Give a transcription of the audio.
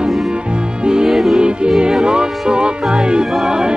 Pieni kierros sua kaipaa.